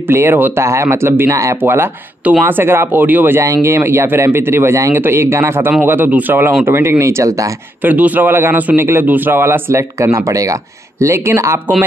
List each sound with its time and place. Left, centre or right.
0.1 s speech: right
1.3 s speech: right
1.6 s speech: right
3.3 s speech: right
7.8 s speech: right